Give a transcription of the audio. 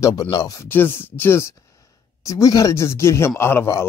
Up enough. Just we got to just get him out of our